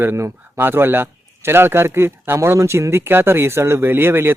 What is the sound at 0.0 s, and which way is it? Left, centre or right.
A man's voice, right.